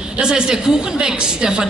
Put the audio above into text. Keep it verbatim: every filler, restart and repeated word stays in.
Das heißt, der Kuchen wächst, der